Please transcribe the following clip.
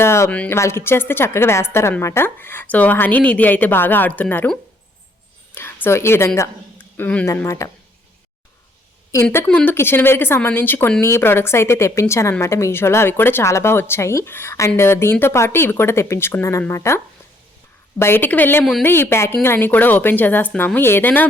వాళ్ళకి ఇచ్చేస్తే చక్కగా వేస్తారనమాట. సో హనీ నిధి అయితే బాగా ఆడుతున్నారు. సో ఈ విధంగా ఉందన్నమాట. ఇంతకు ముందు కిచెన్ వేర్కి సంబంధించి కొన్ని ప్రోడక్ట్స్ అయితే తెప్పించాను అనమాట మీషోలో. అవి కూడా చాలా బాగా వచ్చాయి. అండ్ దీంతో పాటు ఇవి కూడా తెప్పించుకున్నాను అనమాట. బయటికి వెళ్ళే ముందే ఈ ప్యాకింగ్ అన్నీ కూడా ఓపెన్ చేసేస్తున్నాము. ఏదైనా.